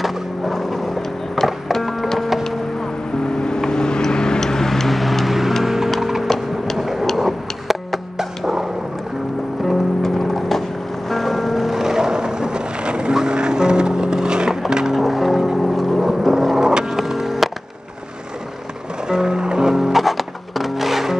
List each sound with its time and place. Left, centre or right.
0.0 s skateboard: centre
1.4 s music: centre
2.4 s music: centre
6.2 s a sound: centre
6.8 s a sound: centre
9.7 s music: centre
15.0 s music: centre
16.5 s vehicle: centre
16.9 s music: centre
19.0 s music: centre